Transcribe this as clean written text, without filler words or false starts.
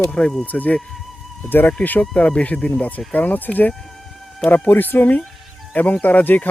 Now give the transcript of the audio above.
কথাটাই বলছে যে যারা কৃষক তারা বেশি দিন বাঁচে, কারণ হচ্ছে যে তারা পরিশ্রমী এবং তারা যে।